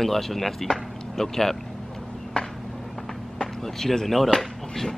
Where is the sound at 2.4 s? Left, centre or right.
Left.